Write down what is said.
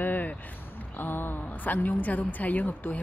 쌍용 자동차 영업도.